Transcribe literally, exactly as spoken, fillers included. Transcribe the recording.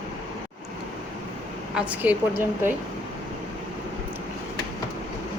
আজকে এই পর্যন্তই।